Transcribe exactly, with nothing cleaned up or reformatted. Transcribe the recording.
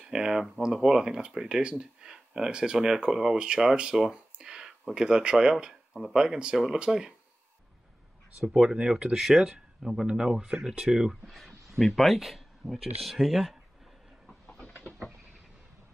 Um, on the whole, I think that's pretty decent. And like I said, it's only had a couple of hours charge, so we'll give that a try out on the bike and see what it looks like. So brought everything out to the shed. I'm gonna now fit it to my bike, which is here.